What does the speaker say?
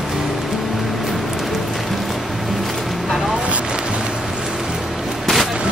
At all.